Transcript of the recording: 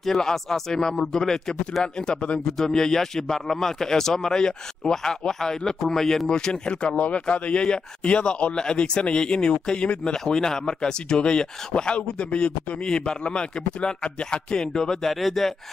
La aas-aasay maamul goboleedka Puntland, inta badan guddoomiyeyaashii baarlamaanka ee soo maray waxa ay la kulmayeen mooshin xilka looga qaadayay, iyada oo la adeegsanayay inuu ka yimid madaxweynaha markaasi joogay. Waxaa ugu dambeeyey guddoomiyihii baarlamaanka Puntland, Cabdixakiin Dhoobadaareed.